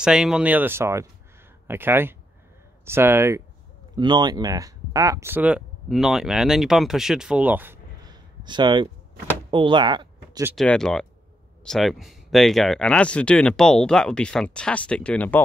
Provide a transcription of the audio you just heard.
Same on the other side. Okay, so nightmare, absolute nightmare. And then your bumper should fall off. So all that, just do headlight. So there you go. And as for doing a bulb, that would be fantastic, doing a bulb.